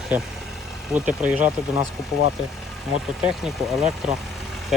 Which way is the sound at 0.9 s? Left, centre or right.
Centre.